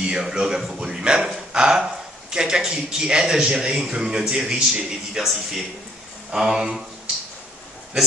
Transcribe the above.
Blogue à propos de lui-même, à quelqu'un qui aide à gérer une communauté riche et diversifiée. Le